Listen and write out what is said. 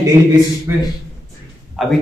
Daily basis पे। अभी।